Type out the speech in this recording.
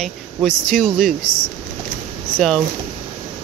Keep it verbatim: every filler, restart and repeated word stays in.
Was too loose. So.